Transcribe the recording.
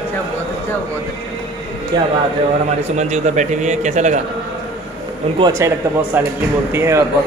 अच्छा, बहुत अच्छा, बहुत अच्छा। क्या बात है। और हमारी सुमन जी उधर बैठी हुई है, कैसा लगा उनको? अच्छा ही लगता है, बहुत साइलेंटली बोलती है और बहुत।